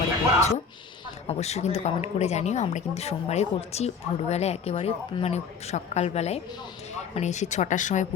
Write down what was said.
করছো অবশ্যই কিন্তু কমেন্ট করে জানিও। আমরা কিন্তু সোমবারে করছি, ভোরবেলায় একেবারে, মানে সকালবেলায়, মানে সে 6টার সময়।